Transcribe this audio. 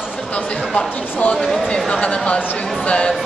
Sich da sicher ein paar Tipps holen, damit sie uns nachher ein schönes